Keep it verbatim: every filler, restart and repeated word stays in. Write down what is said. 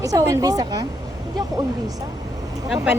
Sabi ko, Ikaw on visa ka? Hindi ako on visa. Company.